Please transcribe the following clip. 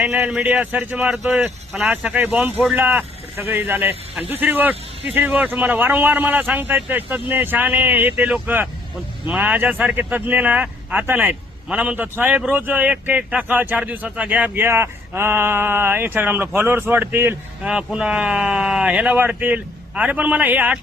Channel media search मारतोय, पण आज सकाळी बॉम्ब फोडला तर सगळं झालंय. आणि दुसरी गोष्ट, तिसरी गोष्ट, मला वारंवार मला सांगतायत तज्ज्ञ, शहाणे हे ते लोक, पण माझ्यासारखे तज्ज्ञ ना आता नाहीत. मला म्हणतात, साहेब, रोज एक एक टाका, 4 दिवसाचा गॅप घ्या, इंस्टाग्रामला फॉलोअर्स वाढतील, पुन्हा ह्याला वाढतील. अरे पण मला हे 8